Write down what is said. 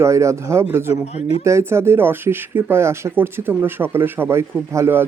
জয় রাধা ব্রজমোহন। নিতাই চাঁদের অশেষ কৃপায় আশা করছি তোমরা সকলে সবাই খুব ভালো আছো।